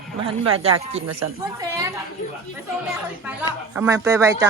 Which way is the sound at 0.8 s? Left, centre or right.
Centre.